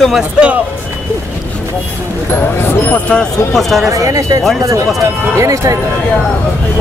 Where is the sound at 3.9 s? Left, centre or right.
Right.